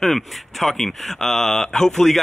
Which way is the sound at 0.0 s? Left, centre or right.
Centre.